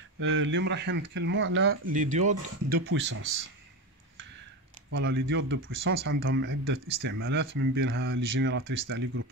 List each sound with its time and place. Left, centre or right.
0.2 s speech: right
4.9 s speech: right